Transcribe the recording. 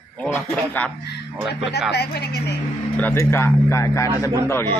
Oleh berkat, oleh berkat. Kayak kowe ning kene. Berarti gak ana sing buntel iki.